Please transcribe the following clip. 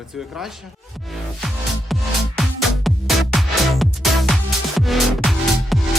Працює краще.